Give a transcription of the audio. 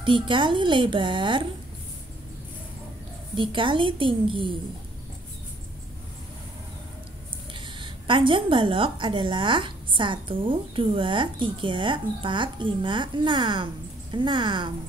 Dikali lebar dikali tinggi. Panjang balok adalah 1, 2, 3, 4, 5, 6. 6.